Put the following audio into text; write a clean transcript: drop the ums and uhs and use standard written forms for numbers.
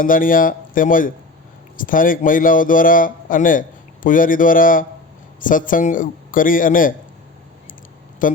નંદાણીયા તેમજ સ્થાનિક મહિલાઓ દ્વારા અને પૂજારી દ્વારા સત્સંગ કરી અને.